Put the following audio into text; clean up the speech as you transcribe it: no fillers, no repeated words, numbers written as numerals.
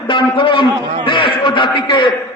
দান করুন, দেশ ও জাতিকে।